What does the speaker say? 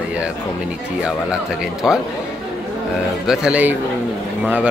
የ community አባላት ተገኝተዋል። በተለይ ማህበር።